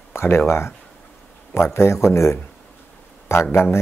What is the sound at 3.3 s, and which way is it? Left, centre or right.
Speech, left.